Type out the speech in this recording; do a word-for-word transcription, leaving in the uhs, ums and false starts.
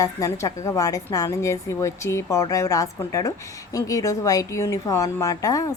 చేస్తున్నాను. చక్కగా వాడే స్నానం చేసి వచ్చి పౌడర్ అవి రాసుకుంటాడు. ఇంక ఈరోజు వైట్ యూనిఫామ్ అనమాట.